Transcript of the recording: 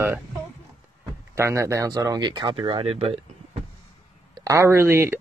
Turn that down so I don't get copyrighted, but I really